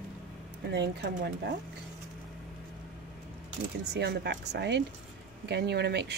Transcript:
And then come one back. You can see on the back side, again, you want to make